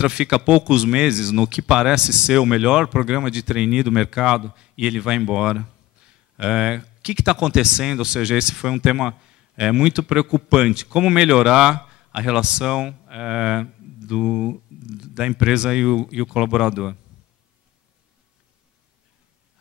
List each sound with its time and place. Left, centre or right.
0.0 s speech: right